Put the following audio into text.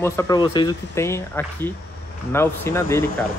Vou mostrar pra vocês o que tem aqui na oficina dele, cara.